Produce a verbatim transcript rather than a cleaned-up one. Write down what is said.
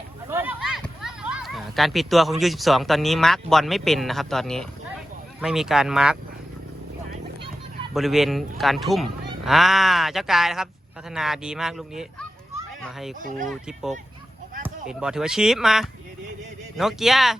อ่าการปิดตัวของ ยู สิบสอง ตอนนี้ mark บอลไม่เป็นนะครับ ตอนนี้ไม่มีการ mark บริเวณการทุ่มอ่าเจ้ากายนะครับ พัฒนาดีมากลูกนี้ มาให้ครูที่ปก เป็นบอลถือว่าชีฟมา โนเกีย